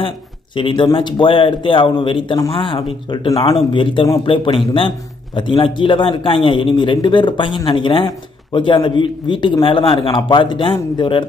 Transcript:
சரி, இந்த மேட்ச் போயா எடுத்தே ஆகணும் வெறித்தனமாக அப்படின்னு சொல்லிட்டு நானும் வெறித்தனமாக ப்ளே பண்ணிட்டு இருந்தேன். பார்த்தீங்களா, கீழே தான் இருக்காங்க எனிமி, 2 பேர் இருப்பாங்கன்னு நினைக்கிறேன். ஓகே, அந்த வீட்டுக்கு மேலே தான் இருக்கான், நான் பார்த்துட்டேன். இந்த ஒரு இடத்துல.